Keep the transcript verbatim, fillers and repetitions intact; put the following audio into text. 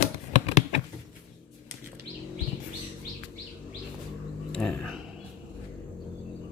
อ่า